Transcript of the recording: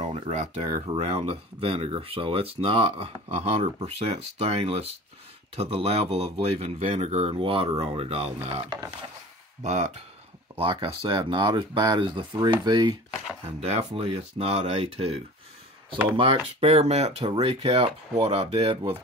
On it right there around the vinegar. So it's not 100% stainless to the level of leaving vinegar and water on it all night. But like I said, not as bad as the 3V, and definitely it's not A2. So my experiment, to recap what I did with